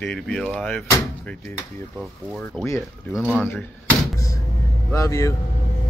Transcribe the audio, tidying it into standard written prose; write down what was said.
Day to be alive. Great day to be above board. We are doing laundry. Love you.